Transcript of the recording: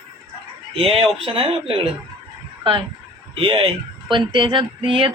AI option आहे ना आपल्याकडे. काय? AI. पण त्याच्यात येत.